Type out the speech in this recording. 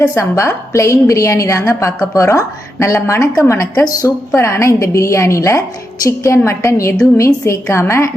சம்பா plain biryani தாங்க பார்க்க போகிறோம். நல்ல மணக்க மணக்க சூப்பரான இந்த பிரியாணியில் சிக்கன் மட்டன் எதுவுமே சேர்க்காம.